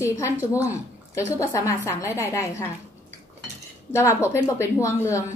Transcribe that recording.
4,000 ชั่วโมง ก็คือบ่สามารถสร้างรายได้ได้ค่ะ แต่ว่าพวกเพิ่นบ่เป็นห่วงเรื่อง